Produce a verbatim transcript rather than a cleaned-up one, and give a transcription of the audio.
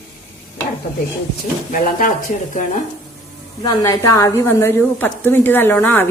അടുപ്പത്തേക്ക് വെച്ച് വെള്ളം തിളച്ചെടുക്കുകയാണ്. നന്നായിട്ട് ആവി വന്നൊരു പത്ത് മിനിറ്റ് നല്ലോണം ആവി.